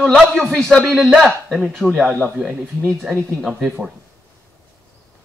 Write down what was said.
Love you fi sabilillah. That means truly I love you. And if he needs anything, I'm there for him.